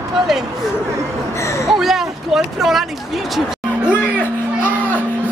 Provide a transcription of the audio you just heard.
Fully. Oh yeah, go on, put it on Annie's YouTube. We are.